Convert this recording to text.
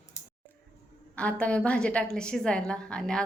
आता मी भाजी टाकली शिजायला आणि.